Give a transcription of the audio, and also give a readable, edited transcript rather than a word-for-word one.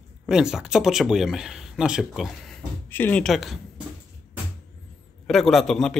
Więc tak, co potrzebujemy? Na szybko. Silniczek, regulator napięcia.